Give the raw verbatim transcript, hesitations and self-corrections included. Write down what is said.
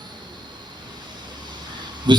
Vous